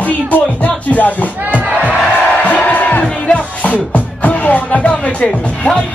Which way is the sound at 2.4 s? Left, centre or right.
Left.